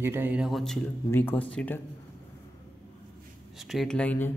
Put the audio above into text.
যেটা এরা করছিল V cos theta straight লাইনে।